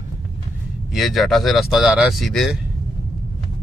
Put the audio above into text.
ये जटा से रास्ता जा रहा है सीधे।